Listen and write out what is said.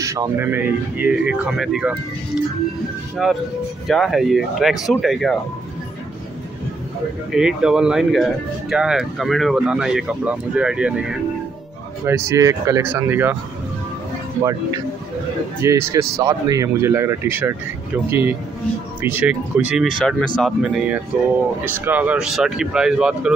सामने में ये एक हमें दिखा, यार क्या है ये, ट्रैक सूट है क्या? 899 का है, क्या है कमेंट में बताना ये कपड़ा, मुझे आइडिया नहीं है। वैसे ये एक कलेक्शन दिखा, बट ये इसके साथ नहीं है मुझे लग रहा टी शर्ट, क्योंकि पीछे किसी भी शर्ट में साथ में नहीं है। तो इसका अगर शर्ट की प्राइस बात करो।